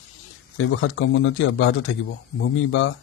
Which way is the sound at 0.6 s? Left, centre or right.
Left.